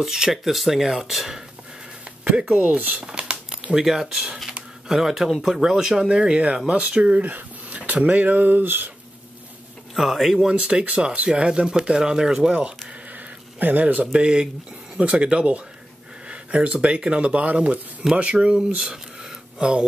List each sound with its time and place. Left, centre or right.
0.0 s speech: centre
2.5 s speech: right
3.1 s a sound: right
3.8 s speech: centre; by 8.9 s right
9.9 s speech: centre
10.5 s speech: centre
13.6 s speech: right
14.1 s speech: centre